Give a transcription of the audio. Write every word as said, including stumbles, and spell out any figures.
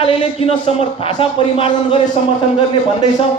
किन समर्थ भाषा परिमार्जन गरे समर्थन गर्ने भन्दैछ।